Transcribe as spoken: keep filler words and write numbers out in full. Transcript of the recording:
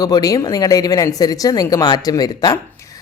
പൊടിയും നിങ്ങളുടെ എരിവിനനുസരിച്ച് നിങ്ങൾക്ക് മാറ്റം വരുത്താം.